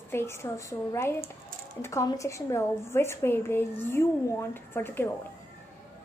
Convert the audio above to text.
Fake stuff. So write it in the comment section below which Beyblade you want for the giveaway.